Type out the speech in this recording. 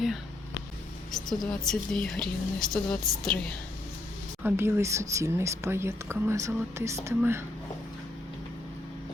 122 гривни, 123. А білий суцільний з паєтками золотистими.